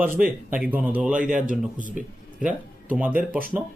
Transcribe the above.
ভালোবাসবে নাকি গণধোলাই দেওয়ার জন্য খুঁজবে? এটা তোমাদের প্রশ্ন।